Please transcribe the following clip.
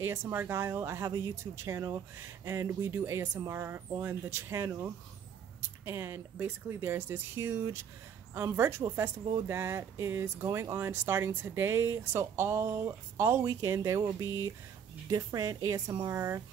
ASMR Guyal. I have a YouTube channel and we do ASMR on the channel. And basically there's this huge virtual festival that is going on starting today. So all weekend there will be different ASMR